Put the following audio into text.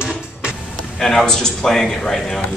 And I was just playing it right now.